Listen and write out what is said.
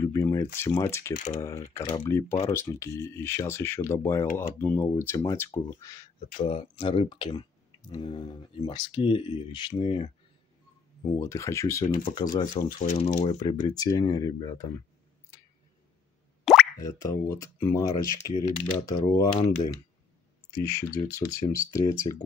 Любимые тематики — это корабли, парусники. И сейчас еще добавил одну новую тематику. Это рыбки. И морские, и речные. Вот. И хочу сегодня показать вам свое новое приобретение, ребята. Это вот марочки, ребята, Руанды. 1973.